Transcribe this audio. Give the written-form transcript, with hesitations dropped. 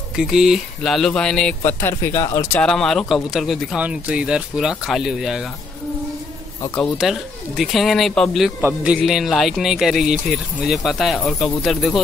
क्योंकि लालू भाई ने एक पत्थर फेंका और चारा मारो कबूतर को दिखाओ, नहीं तो इधर पूरा खाली हो जाएगा और कबूतर दिखेंगे नहीं, पब्लिक लेन लाइक नहीं करेगी फिर, मुझे पता है। और कबूतर देखो।